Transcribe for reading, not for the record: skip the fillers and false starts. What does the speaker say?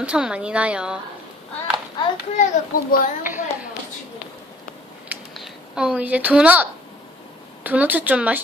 엄청 많이 나요. 아, 클레 갖고 뭐 하는 거야, 너 지금? 이제 도넛! 도넛 좀 맛.